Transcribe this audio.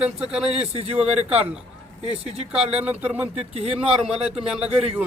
त्यांचं का नाही ECG वगैरे काढला. ECG काढल्यानंतर म्हणतात की हे नॉर्मल आहे, तुम्ही यांना घरी घेऊन.